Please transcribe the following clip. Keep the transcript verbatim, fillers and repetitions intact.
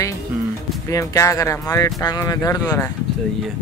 हम्म। अभी हम क्या करें, हमारे टांगों में दर्द हो रहा है। सही है।